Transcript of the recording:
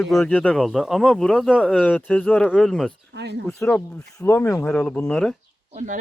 Gölgede kaldı. Ama burada tezvara ölmez. Aynen. Bu sıra sulamıyorsun herhalde bunları. Onları.